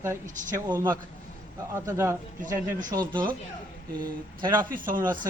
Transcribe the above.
İç içe olmak adına düzenlemiş olduğu terapi sonrası.